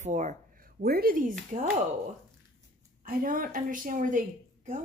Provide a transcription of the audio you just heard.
Where do these go? I don't understand where they go.